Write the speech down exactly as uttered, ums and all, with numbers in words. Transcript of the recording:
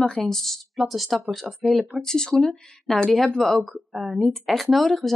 Geen platte stappers of hele praktische schoenen. Nou, die hebben we ook uh, niet echt nodig. We